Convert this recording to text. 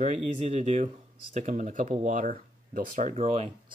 Very easy to do. Stick them in a cup of water. They'll start growing.